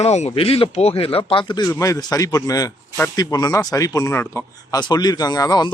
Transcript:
ஆனால் அவங்க வெளியில் போகையில் பார்த்துட்டு இது மாதிரி இதை சரி பண்ணு, தர்த்தி பண்ணுன்னா சரி பண்ணுன்னு அர்த்தம். அது சொல்லியிருக்காங்க. அதான் வந்து.